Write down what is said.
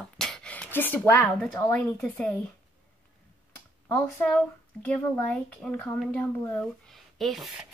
Just wow, that's all I need to say. Also, give a like and comment down below if